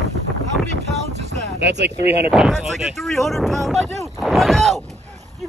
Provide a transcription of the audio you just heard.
How many pounds is that? That's like 300 pounds. That's like a 300 pound. I do. I know.